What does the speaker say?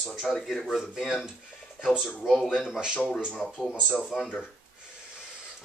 So I try to get it where the bend helps it roll into my shoulders when I pull myself under.